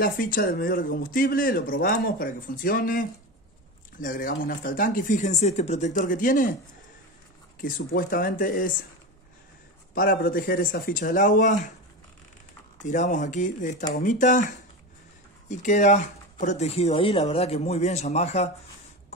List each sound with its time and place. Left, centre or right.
0.0 s speech: left
7.6 s speech: left
9.9 s speech: left
12.8 s speech: left